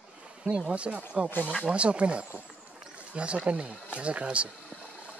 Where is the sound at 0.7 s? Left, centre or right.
Right.